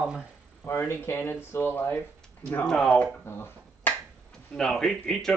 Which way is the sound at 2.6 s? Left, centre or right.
Centre.